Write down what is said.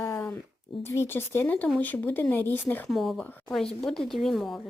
Дві частини, тому що буде на різних мовах. Ось буде дві мови.